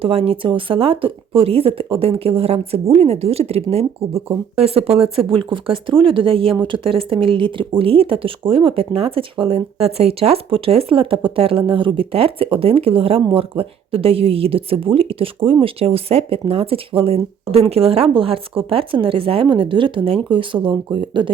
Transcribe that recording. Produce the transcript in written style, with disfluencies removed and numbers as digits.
Готуванні цього салату порізати 1 кг цибулі не дуже дрібним кубиком. Висипали цибульку в каструлю, додаємо 400 мл олії та тушкуємо 15 хвилин. За цей час почистила та потерла на грубій терці 1 кг моркви. Додаю її до цибулі і тушкуємо ще усе 15 хвилин. 1 кг болгарського перцю нарізаємо не дуже тоненькою соломкою.